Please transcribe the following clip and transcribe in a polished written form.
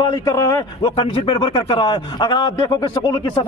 कर रहा है, वो condition based worker कर रहा है। अगर आप देखोगे स्कूलों की।